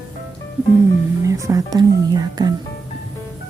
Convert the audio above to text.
แม่ฟ้าตั้งอย่างนี้ละกัน